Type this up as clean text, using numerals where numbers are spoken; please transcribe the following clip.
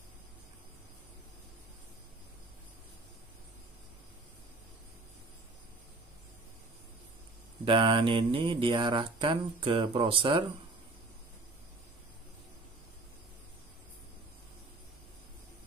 Dan ini diarahkan ke browser.